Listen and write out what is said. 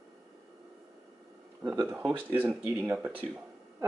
The host isn't eating up a 2.